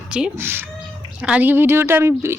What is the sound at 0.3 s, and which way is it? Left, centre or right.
Speech, right.